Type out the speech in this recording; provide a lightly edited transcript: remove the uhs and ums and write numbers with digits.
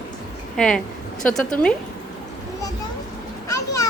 হ্যাঁ, ছোচা তুমি?